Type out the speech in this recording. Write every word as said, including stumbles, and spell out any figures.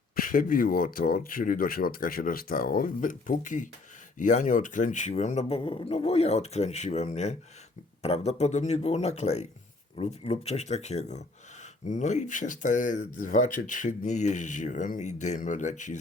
Przebiło to, czyli do środka się dostało, póki ja nie odkręciłem, no bo, no bo ja odkręciłem, nie? Prawdopodobnie było na klej lub, lub coś takiego. No i przez te dwa czy trzy dni jeździłem i dym leci.